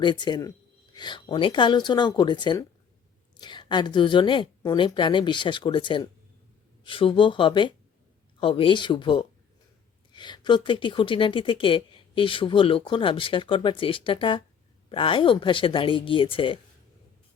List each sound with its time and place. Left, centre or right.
0.0 s speech: centre